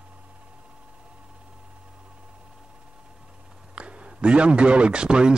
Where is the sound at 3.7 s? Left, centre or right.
Right.